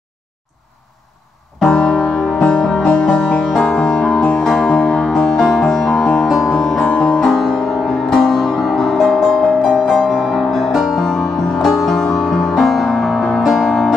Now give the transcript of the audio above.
(no speech)